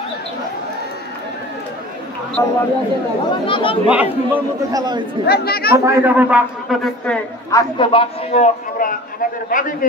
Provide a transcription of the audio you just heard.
কোথায় যাবো বাঘসিংহ দেখতে? আজকে বাঘসিংহ আমরা আমাদের মাঝে।